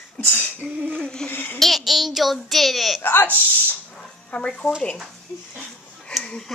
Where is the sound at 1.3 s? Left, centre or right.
Left.